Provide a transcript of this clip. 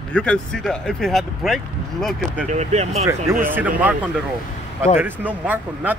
You can see the, if he had the brake, look at the There will be a mark straight. You will see the mark on the road. But there is no mark on nothing.